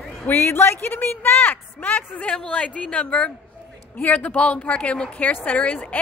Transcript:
We'd like you to meet Max. Max's animal ID number here at the Baldwin Park Animal Care Center is